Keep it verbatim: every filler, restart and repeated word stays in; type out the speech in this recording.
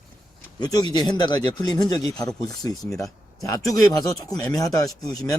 이쪽 이제 휀다가 이제 풀린 흔적이 바로 보실 수 있습니다. 자, 앞쪽에 봐서 조금 애매하다 싶으시면.